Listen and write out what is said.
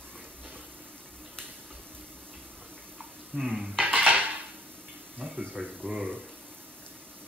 That shit tastes good.